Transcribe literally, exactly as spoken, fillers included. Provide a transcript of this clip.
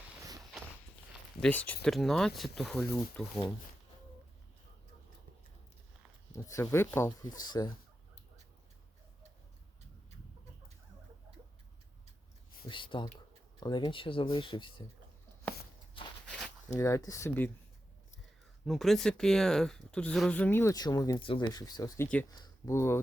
Десь чотирнадцятого лютого. Оце випав і все. Ось так. Але він ще залишився. Уявляєте собі. Ну, в принципі, тут зрозуміло, чому він залишився, оскільки було.